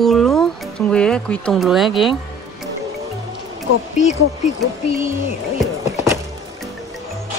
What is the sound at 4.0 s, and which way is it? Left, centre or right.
Speech, left.